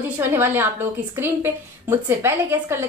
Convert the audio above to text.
होने वाले हैं आप लोगों की स्क्रीन पे। मुझसे पहले गेस कर लेते।